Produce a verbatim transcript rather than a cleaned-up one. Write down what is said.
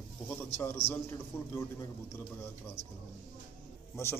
बहुत अच्छा resulted full purity में कबूतर है बगैर क्रॉस के। माशाल्लाह।